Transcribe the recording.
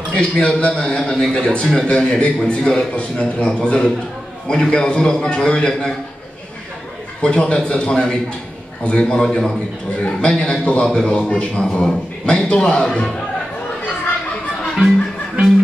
És mielőtt lemennénk egyet szünetelni, egy vékony cigarettaszünetre, hát azelőtt mondjuk el az uraknak és a hölgyeknek, hogy ha tetszett, ha nem itt, azért maradjanak itt, azért menjenek tovább ebben a kocsmával. Menj tovább!